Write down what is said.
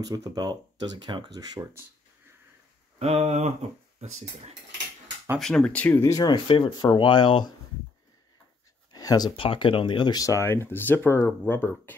With the belt, doesn't count because they're shorts. Oh, let's see there. Option number two, these are my favorite for a while. Has a pocket on the other side. The zipper rubber.